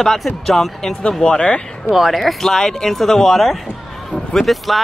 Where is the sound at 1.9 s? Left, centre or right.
Centre.